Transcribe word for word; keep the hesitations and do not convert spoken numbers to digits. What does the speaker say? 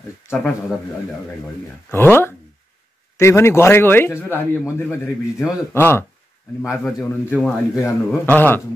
चार पाँच हजार अहिले अगाडि भयो नि। हो, त्यही पनि गरेको है। त्यसबेला हामी यो मन्दिरमा धेरै बिजी थियौँ हजुर। अँ। अनि महात्मा चाहिँ हुनुहुन्थ्यो, उहाँ अलिक गइहाल्नु भयो। अँ।